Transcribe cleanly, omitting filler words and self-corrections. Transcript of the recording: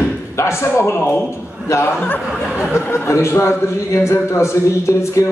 Dáš se vohnout? Dám. A když vás drží Genzer, to asi vidíte vždycky jenom.